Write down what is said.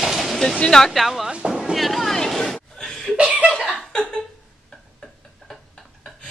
Did she knock down one? Yeah.